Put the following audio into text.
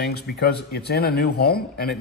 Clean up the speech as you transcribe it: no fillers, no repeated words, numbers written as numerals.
Things because it's in a new home and it